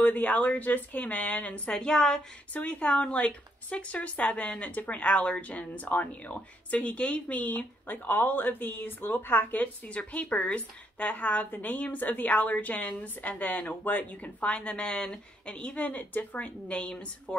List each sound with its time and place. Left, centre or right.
0.0 s a woman's voice: left; by 2.2 s centre
2.5 s a woman's voice: left